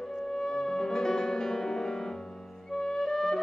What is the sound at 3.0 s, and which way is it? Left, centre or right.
Music, left.